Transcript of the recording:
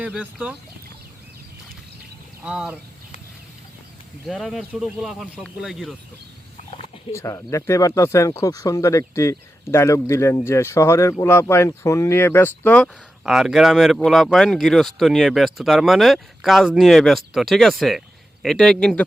ব্যস্ত, আর গ্রামের ছোট পোলাপান সবগুলাই গৃহস্থ। আচ্ছা, দেখতে পারতাছেন খুব সুন্দর একটি ডায়লগ দিলেন যে শহরের পোলাপাইন ফোন নিয়ে ব্যস্ত আর গ্রামের পোলাপাইন গৃহস্থ নিয়ে ব্যস্ত, তার মানে কাজ নিয়ে ব্যস্ত। ঠিক আছে, এটাই কিন্তু।